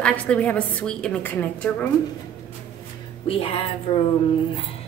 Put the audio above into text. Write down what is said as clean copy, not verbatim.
Actually, we have a suite in the connector room. We have room.